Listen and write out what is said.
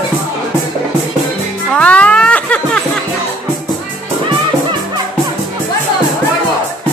Ah!